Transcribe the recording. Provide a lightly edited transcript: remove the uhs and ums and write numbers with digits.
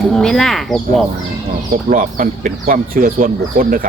ถึงเวลา ครบรอบ ครบรอบมันเป็นความเชื่อส่วนบุคคลนะครับ